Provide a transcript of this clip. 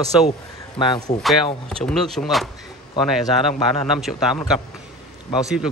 Sâu, màng phủ keo, chống nước chống ẩm. Con này giá đang bán là 5,8 triệu một cặp, bao ship cho.